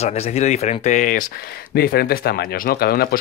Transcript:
grandes, es decir, de diferentes tamaños, ¿no? Cada una pues